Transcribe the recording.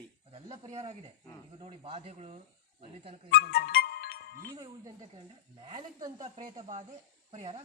ಅದೆಲ್ಲ ಪರಿಹಾರ ಆಗಿದೆ. ಈಗ ನೋಡಿ, ಬಾಧೆಗಳು ಅಲ್ಲಿ ತನಕ ಇದ್ದಂಥದ್ದು ಈಗ ಉಳಿದಂತ ಕೇಳಿದ್ರೆ ಮೇಲಿದ್ದಂಥ ಪ್ರೇತ ಬಾಧೆ ಪರಿಹಾರ.